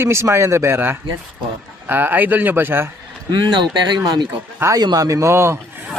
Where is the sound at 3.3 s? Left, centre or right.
Right.